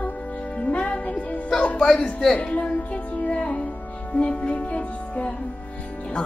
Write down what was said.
Don't bite his dick. L'homme que tu es n'est plus que discorde.